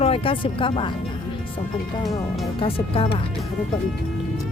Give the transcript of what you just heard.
199 บาทนะ2,999 บาทนะคะทุกคน